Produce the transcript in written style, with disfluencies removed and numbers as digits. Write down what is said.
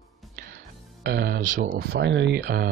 So finally,